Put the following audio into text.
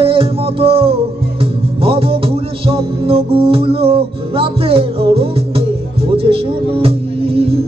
মতো ভব ঘুরে স্বপ্নগুলো রাতের অরণ্যে খোঁজে সবাই।